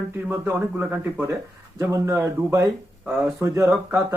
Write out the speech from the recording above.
কান্ট্রির মধ্যে অনেকগুলো কান্ট্রি পড়ে, যেমন দুবাই, সৌদি আরব, কাতার।